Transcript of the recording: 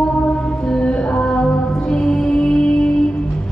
Du aldrig.